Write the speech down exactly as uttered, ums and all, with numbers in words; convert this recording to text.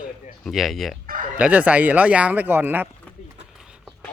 แย่แย่เดี๋ยวจะใส่ล้อยางไปก่อนนะครับ